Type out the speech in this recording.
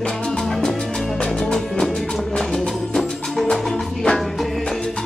Atrapó sus recuerdos, pero tranquilo quedé.